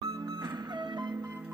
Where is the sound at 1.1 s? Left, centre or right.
Right.